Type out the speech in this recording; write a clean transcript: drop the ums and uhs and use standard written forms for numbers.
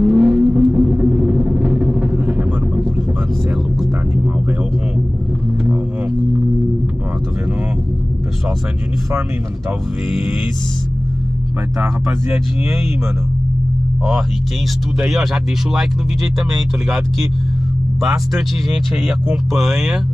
É, mano, o bagulho, mano, cê é louco, tá animal, velho. Ó o ronco, ó o ronco. Ó, tô vendo o pessoal saindo de uniforme aí, mano. Talvez vai tá a rapaziadinha aí, mano. Ó, e quem estuda aí, ó, já deixa o like no vídeo aí também, tô ligado que bastante gente aí acompanha.